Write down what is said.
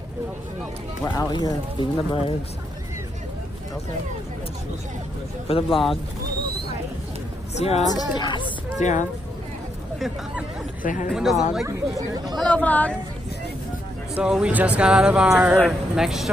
We're out here feeding the birds. Okay. For the vlog. Sierra. Sierra. Say hi to the vlog. Hello, vlog. So we just got out of our next show.